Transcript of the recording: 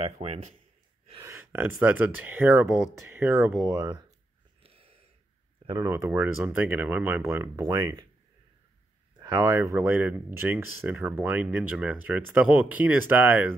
Back when. That's a terrible, terrible, I don't know what the word is I'm thinking of. My mind went blank. How I've related Jinx and her blind ninja master. It's the whole keenest eye.